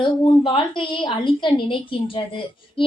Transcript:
உன் வாழ்க்கையை அழிக்க நினைக்கின்றது.